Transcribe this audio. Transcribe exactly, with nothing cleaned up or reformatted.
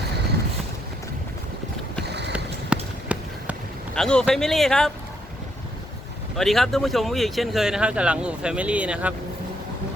หลังอู่แฟมิลี่ครับ สวัสดีครับท่านผู้ชมอีกเช่นเคยนะครับกับหลังอู่แฟมิลี่นะครับ